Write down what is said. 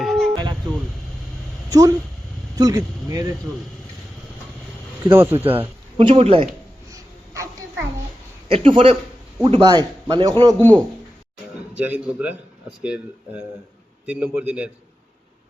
চুল। চুল চুল কি? মেয়েদের চুল। কিতা মাছ তুইতা? কোন সময় উঠলাই? একটু পরে উঠবাই, মানে এখনো ঘুমো। জয় হিন্দ বন্ধুরা, আজকের 3 নম্বর দিনের।